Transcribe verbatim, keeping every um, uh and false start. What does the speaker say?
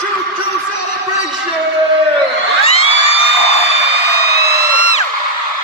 Choo-choo celebration!